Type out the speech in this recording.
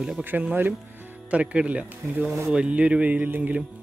പക്ഷെ എന്നാലും തിരക്കേടില്ല. എനിക്ക് തോന്നുന്നത് വലിയൊരു വെയിലില്ലെങ്കിലും.